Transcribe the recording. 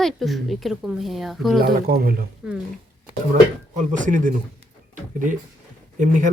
একটু কিরকম হয়ে হলুদ। লালা কম হলো। আমরা অল্প চিনি দিনু, এটি এমনি।